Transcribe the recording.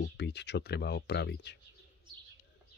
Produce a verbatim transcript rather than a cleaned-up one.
Kúpiť, čo treba opraviť.